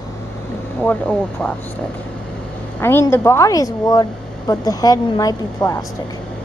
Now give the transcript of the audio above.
Wood or plastic. I mean, the body's wood, but the head might be plastic.